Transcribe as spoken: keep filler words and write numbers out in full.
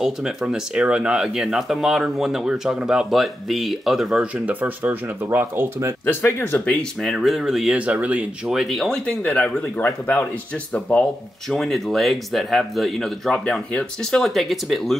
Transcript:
Ultimate from this era. Not, again, not the modern one that we were talking about, but the other version, the first version of The Rock Ultimate. This figure's a beast, man. It really, really is. I really enjoy it. The only thing that I really gripe about is just the ball jointed legs that have the, you know, the drop down hips. Just feel like that gets a bit loose.